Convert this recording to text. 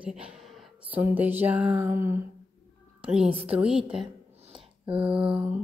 Sunt deja instruite.